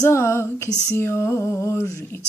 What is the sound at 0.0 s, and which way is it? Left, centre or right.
Female singing, left.